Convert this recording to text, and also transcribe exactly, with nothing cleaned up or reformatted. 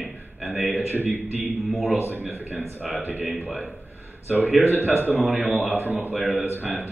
And they attribute deep moral significance uh, to gameplay. So here's a testimonial uh, from a player that has kind of